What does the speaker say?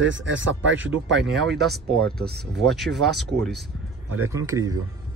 Essa parte do painel e das portas. Vou ativar as cores. Olha que incrível.